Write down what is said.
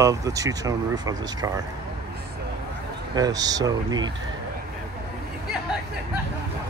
Love the two-tone roof of this car. That is so neat.